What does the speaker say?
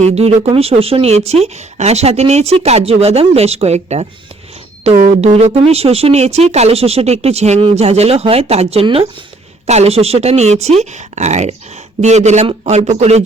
দুই রকমের শস্য নিয়েছি আর সাথে নিয়েছি কাজু বাদাম বেশ কয়েকটা। তো দুই রকমের শস্য নিয়েছি, কালো শস্যটা একটু ঝাঁঝালো হয় তার জন্য কালো শস্যটা নিয়েছি। আর দিয়ে দিলাম অল্প করে।